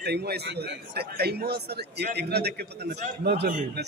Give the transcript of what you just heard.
टाइमवा ऐसे टाइमवा सर एकरा देख के पता न चली। ना चली।